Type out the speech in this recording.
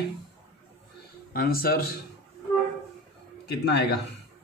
Answer कितना आएगा?